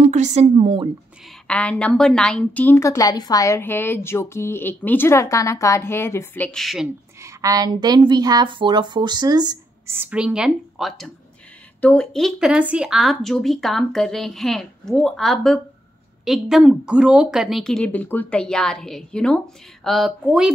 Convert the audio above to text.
Crescent moon. And number 19 का clarifier है जो कि एक major arcana card है, reflection. And then we have four of forces, spring and autumn. तो एक तरह से आप जो भी काम कर रहे हैं वो अब एकदम ग्रो करने के लिए बिल्कुल तैयार है। You know, कोई